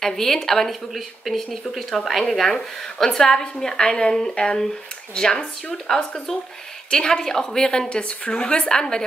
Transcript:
Erwähnt, aber nicht wirklich, bin ich nicht wirklich drauf eingegangen. Und zwar habe ich mir einen Jumpsuit ausgesucht. Den hatte ich auch während des Fluges an, weil der